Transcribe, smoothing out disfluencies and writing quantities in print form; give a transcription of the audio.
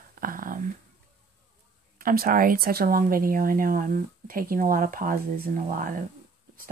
I'm sorry it's such a long video. I know I'm taking a lot of pauses and a lot of